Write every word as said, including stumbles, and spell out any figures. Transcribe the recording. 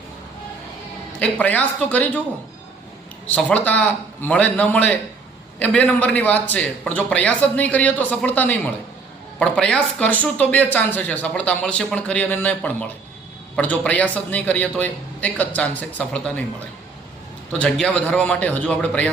એક પ્રયાસ તો કરી જુઓ. સફળતા મળે ન મળે એ બે નંબરની વાત છે, પણ જો પ્રયાસ જ નહીં કરીએ તો સફળતા નહીં મળે. પણ પ્રયાસ કરશું તો બે ચાન્સ છે, સફળતા મળશે પણ ખરી અને નહીં પણ મળે. પણ જો પ્રયાસ જ નહીં કરીએ તો એક જ ચાન્સ છે કે સફળતા નહીં મળે. તો જગ્યા વધારવા માટે હજુ આપણે પ્રયાસ.